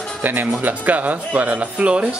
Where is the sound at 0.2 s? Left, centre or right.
Right.